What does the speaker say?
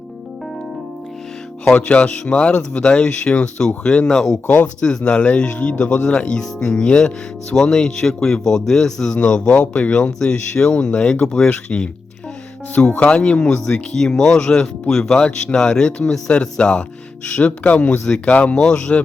Chociaż Mars wydaje się suchy, naukowcy znaleźli dowody na istnienie słonej ciekłej wody sezonowo pojawiającej się na jego powierzchni. Słuchanie muzyki może wpływać na rytm serca. Szybka muzyka może